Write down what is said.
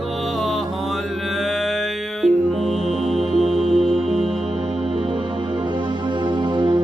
עלינו.